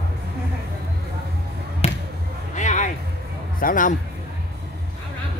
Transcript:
6-5.